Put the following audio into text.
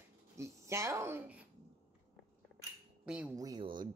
It sounds be weird.